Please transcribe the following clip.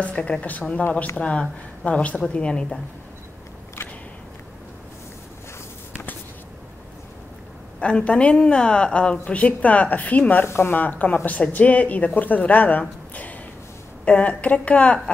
Que crec que són de la vostra quotidianitat. Entenent el projecte efímer com a passatger i de curta durada, crec que